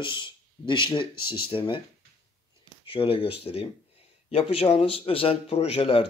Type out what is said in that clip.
Dişli sistemi. Şöyle göstereyim. Yapacağınız özel projelerde.